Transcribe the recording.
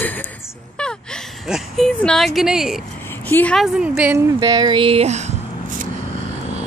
He's not gonna. He hasn't been very.